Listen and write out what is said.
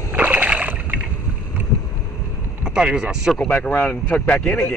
I thought he was gonna circle back around and tuck back in again.